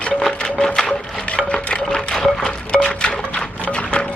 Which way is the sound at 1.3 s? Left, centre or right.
Left.